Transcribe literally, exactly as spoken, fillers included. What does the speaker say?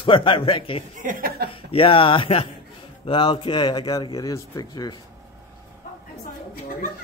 Where I reckon. Yeah. Okay, I gotta get his pictures. Oh, I'm sorry.